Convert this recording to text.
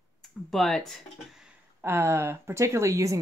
But particularly using